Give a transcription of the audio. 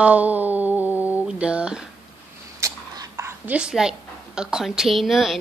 The just like a container and.